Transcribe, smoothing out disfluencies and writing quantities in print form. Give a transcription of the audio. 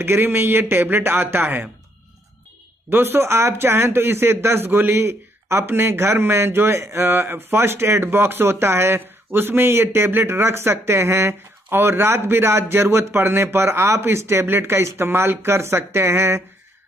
Category में ये tablet आता है। दोस्तों आप चाहें तो इसे 10 गोली अपने घर में जो first aid box होता है उसमें ये टेबलेट रख सकते हैं और रात बिरात जरूरत पड़ने पर आप इस टेबलेट का इस्तेमाल कर सकते हैं।